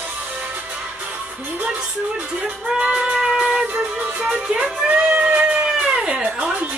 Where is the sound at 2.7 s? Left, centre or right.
Centre.